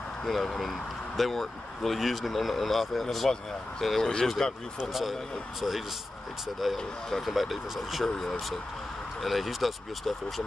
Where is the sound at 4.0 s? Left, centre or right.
Centre.